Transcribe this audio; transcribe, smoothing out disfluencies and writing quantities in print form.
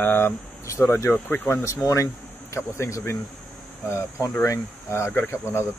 Just thought I'd do a quick one this morning. A couple of things I've been pondering. I've got a couple of other